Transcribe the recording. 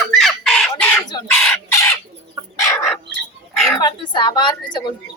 অনেক ওজন। ডিম পারতেছে, আবার পিছে বসবে।